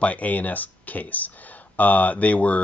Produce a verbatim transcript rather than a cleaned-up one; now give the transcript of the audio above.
by A and S Case. Uh, they were.